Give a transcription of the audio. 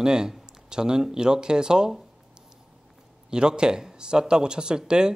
저는 이렇게 해서 이렇게 쌌다고 쳤을 때.